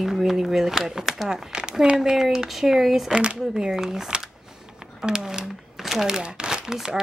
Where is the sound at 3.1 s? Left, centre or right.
Right.